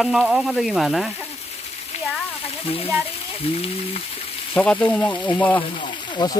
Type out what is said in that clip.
Noong atau gimana? Iya, makanya pakai jaring. Sok atuh mau.